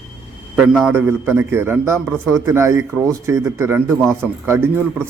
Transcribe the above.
പെണ്ണാട് വിൽപ്പനയ്ക്ക്. രണ്ടാം പ്രസവത്തിനായി ക്രോസ് ചെയ്തിട്ട് 2 മാസം. കടിഞ്ഞൂൽ.